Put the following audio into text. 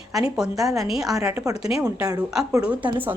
అని పొందాలని ఆరాటపడుతూనే ఉంటాడు. అప్పుడు తను.